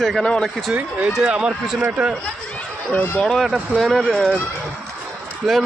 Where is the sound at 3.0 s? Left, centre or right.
Left.